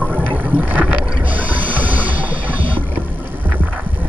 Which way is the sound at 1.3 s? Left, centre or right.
Right.